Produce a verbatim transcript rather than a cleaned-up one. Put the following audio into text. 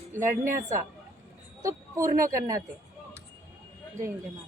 लढण्याचा तो पूर्ण करण्यात आहे. जय हिंद, जय महाराष्ट्र.